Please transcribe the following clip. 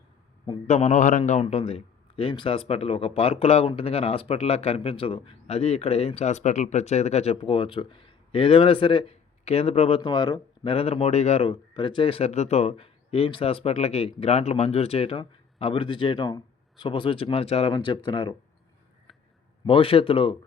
ముగ్ధ మనోహరంగా ఉంటుంది. AIIMS hospital ఒక పార్కులాగా ఉంటుంది కానీ హాస్పిటల్లాగా కనిపించదు. అది ఇక్కడ ఎయిమ్స్ హాస్పిటల్ ప్రత్యేకతగా చెప్పుకోవచ్చు. ఏదేమైనా సరే కేంద్ర ప్రభుత్వం వారు నరేంద్ర మోడీ గారు ప్రత్యేక శ్రద్ధతో ఎయిమ్స్ హాస్పిటల్కి గ్రాంట్లు మంజూరు చేయటం, అభివృద్ధి చేయటం శుభసూచకమని చాలామంది చెప్తున్నారు. భవిష్యత్తులో.